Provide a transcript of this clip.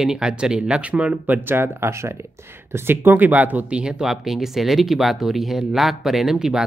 यानी आचार्य लक्ष्मण प्रसाद आचार्य। तो सिक्कों की बात होती है तो आप कहेंगे सैलरी की बात हो रही है, लाख पर एनम की बात।